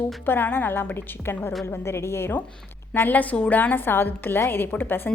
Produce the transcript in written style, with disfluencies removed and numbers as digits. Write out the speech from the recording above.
சூப்பரான நல்லாம்பட்டி சிக்கன் வறுவல் வந்து ரெடி ஆயிரும். நல்லா சூடான சாதத்தில் இதை போட்டு பிசைஞ்சு.